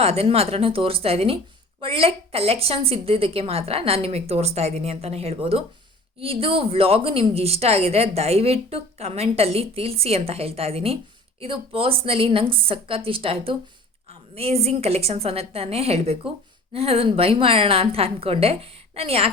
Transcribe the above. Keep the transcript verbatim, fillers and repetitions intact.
ಅದನ್ನು ಮಾತ್ರನೇ ತೋರಿಸ್ತಾ ಇದ್ದೀನಿ. ಒಳ್ಳೆ ಕಲೆಕ್ಷನ್ಸ್ ಇದ್ದಿದ್ದಕ್ಕೆ ಮಾತ್ರ ನಾನು ನಿಮಗೆ ತೋರಿಸ್ತಾ ಇದ್ದೀನಿ ಅಂತಲೇ ಹೇಳ್ಬೋದು. ಇದು ವ್ಲಾಗ್ ನಿಮ್ಗೆ ಇಷ್ಟ ಆಗಿದೆ, ದಯವಿಟ್ಟು ಕಮೆಂಟಲ್ಲಿ ತಿಳಿಸಿ ಅಂತ ಹೇಳ್ತಾ ಇದ್ದೀನಿ. ಇದು ಪರ್ಸ್ನಲಿ ನಂಗೆ ಸಖತ್ ಇಷ್ಟ ಆಯಿತು. ಅಮೇಝಿಂಗ್ ಕಲೆಕ್ಷನ್ಸ್ ಅನ್ನತ್ತಾನೆ ಹೇಳಬೇಕು. ನಾನು ಅದನ್ನು ಬೈ ಮಾಡೋಣ ಅಂತ ಅಂದ್ಕೊಂಡೆ. ನಾನು ಯಾಕೆ.